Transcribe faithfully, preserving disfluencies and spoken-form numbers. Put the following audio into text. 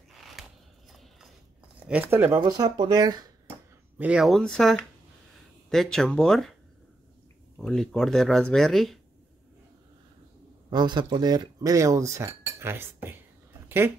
Este le vamos a poner media onza de Chambord o licor de raspberry. Vamos a poner media onza a este, ¿ok?